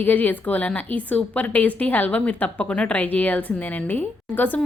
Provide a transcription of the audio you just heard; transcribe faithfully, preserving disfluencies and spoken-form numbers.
చేసుకోవాలన్నా ఈ super tasty halwa మీరు తప్పకుండా ట్రై చేయాల్సిందేనండి. దానికోసం.